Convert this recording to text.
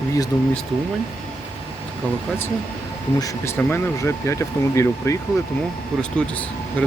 В'їздом в місто Умань. Така локація, тому що після мене вже 5 автомобілів приїхали, тому користуйтесь.